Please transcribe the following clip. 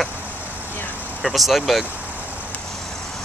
Yeah. Purple slug bug.